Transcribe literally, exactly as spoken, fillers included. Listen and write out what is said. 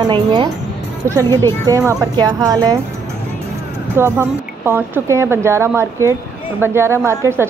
नहीं है। तो चलिए देखते हैं वहाँ पर क्या हाल है। तो अब हम पहुँच चुके हैं बंजारा मार्केट, और बंजारा मार्केट सच।